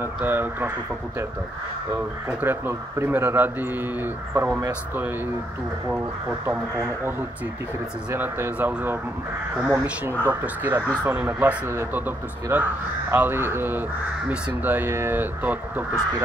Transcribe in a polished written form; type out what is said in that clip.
Elektronskog fakulteta. Konkretno, primera radi, prvo mesto i tu po odluci tih recenzenata je zauzeo, po mom mišljenju, doktorski rad. Nisu oni naglasili da je to doktorski rad, ali mislim da je to doktorski rad.